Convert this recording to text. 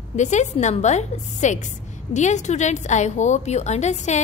This is number 6. Dear students, I hope you understand.